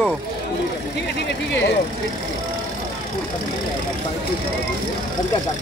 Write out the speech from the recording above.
ठीक है, ठीक है, ठीक है।